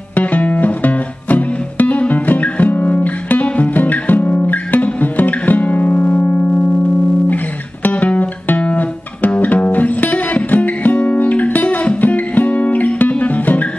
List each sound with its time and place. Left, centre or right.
0.1 s music: left
7.8 s music: left